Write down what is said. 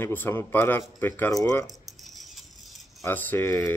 Que usamos para pescar boga. Hace